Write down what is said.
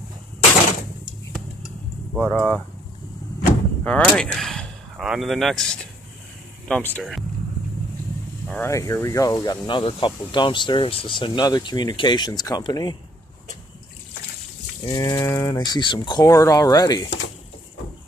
But all right, on to the next dumpster. All right, here we go. We got another couple dumpsters. This is another communications company. And I see some cord already.